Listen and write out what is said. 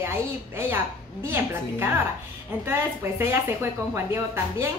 Ahí ella bien platicadora. Sí. Entonces, pues ella se fue con Juan Diego también.